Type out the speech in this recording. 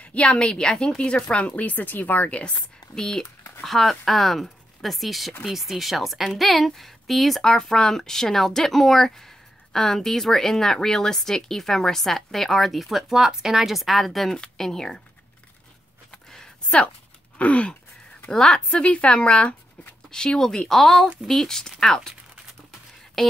Yeah, maybe. I think these are from Lisa T. Vargas. These seashells. And then these are from Chanel Ditmore. These were in that realistic ephemera set. They are the flip-flops, and I just added them in here. So, lots of ephemera. She will be all beached out.